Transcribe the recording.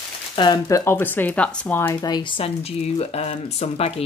But obviously that's why they send you some baggies.